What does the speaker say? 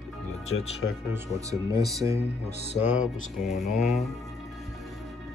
Legit checkers, what's it missing? What's up? What's going on?